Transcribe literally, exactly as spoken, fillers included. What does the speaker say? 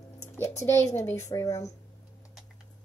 Yeah, today is gonna be free roam.